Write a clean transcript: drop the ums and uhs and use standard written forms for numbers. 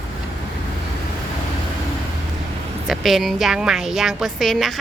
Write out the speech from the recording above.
จะเป็นยางใหม่ยางเปอร์เซ็นต์นะคะ